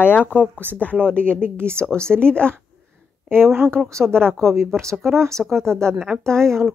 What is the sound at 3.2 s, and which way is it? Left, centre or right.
A woman's voice, right.